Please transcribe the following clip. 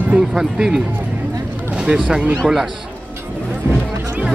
Infantil de San Nicolás.